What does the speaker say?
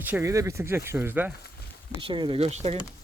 İçeriği de bitirecek sözde. İçeriği de göstereyim.